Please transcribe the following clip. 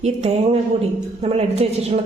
ഈ തേങ്ങ കൂടി നമ്മൾ എടുത്തു വെച്ചിട്ടുള്ള.